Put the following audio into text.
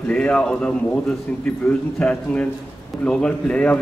Player oder Mode sind die bösen Zeitungen. Global Player.